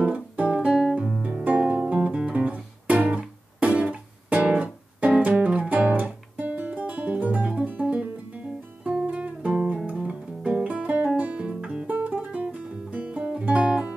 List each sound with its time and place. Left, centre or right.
0.0 s guitar: right
1.2 s guitar: right
7.4 s music: centre
11.9 s guitar: right